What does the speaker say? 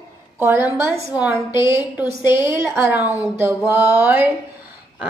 Columbus wanted to sail around the world.